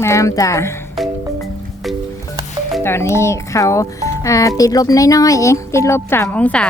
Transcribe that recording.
น้ำจ้ะ ตอนนี้เขา ติดลบน้อยๆเอง ติดลบ 3 องศา